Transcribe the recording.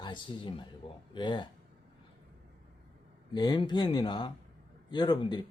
가시지 말고, 왜? 네임펜이나 여러분들이.